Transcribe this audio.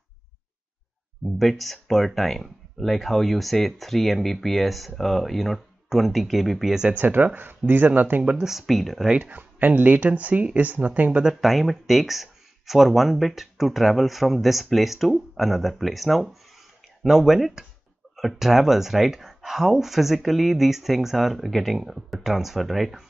Bits per time, like how you say 3 Mbps, 20 kbps, etc. These are nothing but the speed, right? And latency is nothing but the time it takes for one bit to travel from this place to another place. Now when it travels, right, how physically these things are getting transferred, right?